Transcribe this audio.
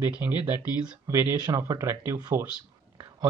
देखेंगे, that is variation of a tractive force. और